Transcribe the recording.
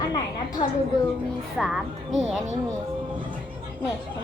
อันไหนนะทอดูดู V3 นี่อันนี้มี นี่เห็น